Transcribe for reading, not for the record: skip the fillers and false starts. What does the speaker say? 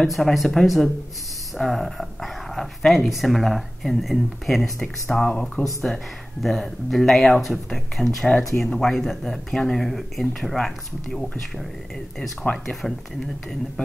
Mozart, I suppose, are fairly similar in pianistic style. Of course, the layout of the concerti and the way that the piano interacts with the orchestra is quite different in the